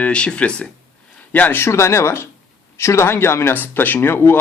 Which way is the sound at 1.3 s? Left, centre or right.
Left.